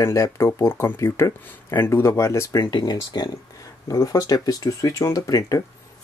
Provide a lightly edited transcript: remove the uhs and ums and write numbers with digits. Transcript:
Laptop or computer and do the wireless printing and scanning. Now the first step is to switch on the printer.